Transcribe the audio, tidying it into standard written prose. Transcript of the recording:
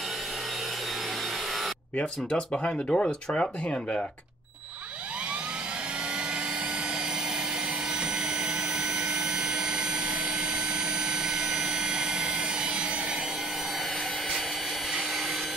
We have some dust behind the door. Let's try out the hand vac.